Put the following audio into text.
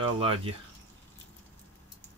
Оладьи.